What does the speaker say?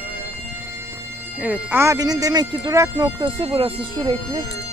Evet, abinin demek ki durak noktası burası sürekli.